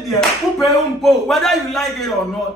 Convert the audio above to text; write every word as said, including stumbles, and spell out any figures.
Deɛ wopɛ mpo, whether you like it or not.